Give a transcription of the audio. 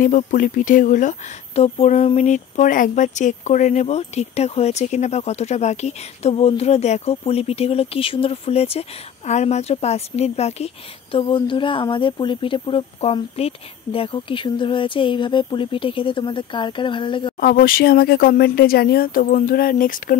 নেব পুলি পিঠেগুলো। তো 15 মিনিট পর একবার চেক করে নেব ঠিকঠাক হয়েছে কিনা বা কতটা বাকি। তো বন্ধুরা দেখো পুলি পিঠেগুলো কি সুন্দর ফুলেছে, আর মাত্র 5 মিনিট বাকি। তো বন্ধুরা আমাদের পুলি পিঠে পুরো কমপ্লিট, দেখো কি সুন্দর হয়েছে। এইভাবে পুলি পিঠে খেতে তোমাদের কার কার ভালো লাগে অবশ্যই আমাকে কমেন্টে জানিও। তো বন্ধুরা নেক্সট কোনো